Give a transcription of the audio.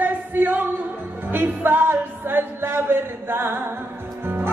Y falsa es la verdad.